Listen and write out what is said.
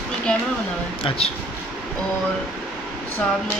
इसमें कैमरा बना हुआ है। अच्छा। और साथ में।